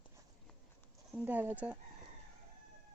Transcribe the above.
घराचं.